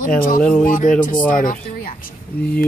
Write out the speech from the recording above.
And a little wee bit of water. Start off the reaction.